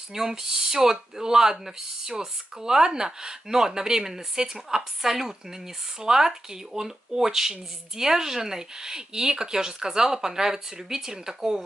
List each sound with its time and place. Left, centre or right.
0.1 s speech: centre